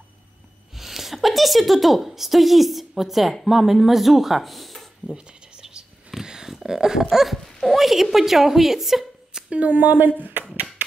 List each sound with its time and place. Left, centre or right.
0.7 s a woman's voice: centre
5.1 s whispering: centre
6.2 s a sound: centre
6.5 s a woman's voice: centre
9.5 s speech: right